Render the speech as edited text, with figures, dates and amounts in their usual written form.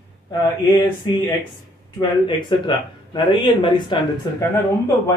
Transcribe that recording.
ASC X12 etcetera நிறைய இந்த மாதிரி ஸ்டாண்டர்ட்ஸ் இருக்கு. ஆனால் ரொம்ப